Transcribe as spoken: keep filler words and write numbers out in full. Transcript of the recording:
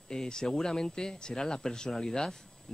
Eh, seguramente será la personalidad.